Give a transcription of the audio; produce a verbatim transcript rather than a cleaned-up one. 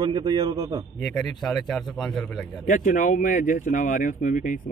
बन के तैयार होता था? ये करीब साढ़े चार सौ पाँच सौ रुपये लग जाते। क्या चुनाव में जैसे चुनाव आ रहे हैं उसमें भी कहीं?